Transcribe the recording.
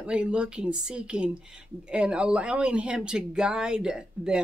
Looking, seeking, and allowing him to guide them.